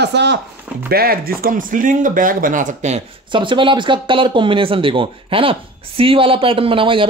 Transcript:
सा बैग जिसको हम स्लिंग बैग बना सकते हैं। सबसे पहले आप इसका कलर कॉम्बिनेशन देखो, है ना, सी वाला पैटर्न बना हुआ है, यहाँ।